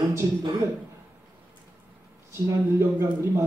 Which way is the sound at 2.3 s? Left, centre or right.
Right.